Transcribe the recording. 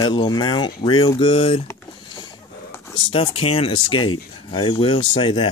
That little mount real good. Stuff can escape, I will say that.